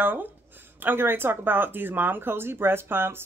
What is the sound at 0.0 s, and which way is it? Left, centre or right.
Speech, right.